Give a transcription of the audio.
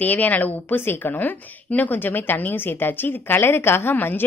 தேவையான அளவு உப்பு சேர்க்கணும். இன்னும் கொஞ்சமே தண்ணியும் சேர்த்தாச்சு. இது கலருக்காக மஞ்சள்.